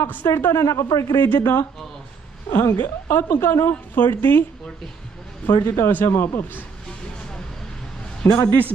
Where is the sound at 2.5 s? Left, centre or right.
Left.